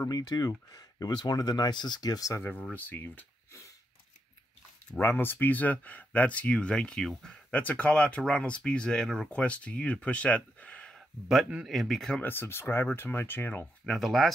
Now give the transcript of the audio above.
For me too. It was one of the nicest gifts I've ever received. Ronald Spiza, that's you. Thank you. That's a call out to Ronald Spiza and a request to you to push that button and become a subscriber to my channel. Now, the last